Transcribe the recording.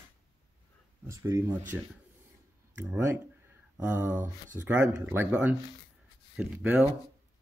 That's pretty much it. All right. Subscribe, hit the like button, hit the bell.